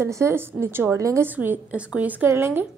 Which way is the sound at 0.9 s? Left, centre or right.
Right.